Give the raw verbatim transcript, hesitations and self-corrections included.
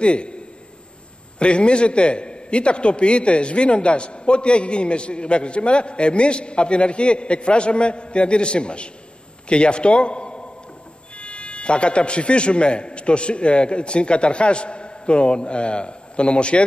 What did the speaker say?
Ρυθμίζεται ή τακτοποιείται σβήνοντας ό,τι έχει γίνει μέχρι σήμερα, εμείς από την αρχή εκφράσαμε την αντίρρησή μας. Και γι' αυτό θα καταψηφίσουμε στο, ε, καταρχάς τον, ε, το νομοσχέδιο.